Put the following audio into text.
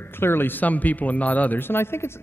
Clearly some people and not others. And I think it's